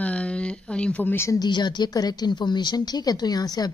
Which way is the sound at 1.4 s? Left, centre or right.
Left.